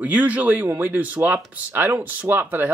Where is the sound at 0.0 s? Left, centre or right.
Centre.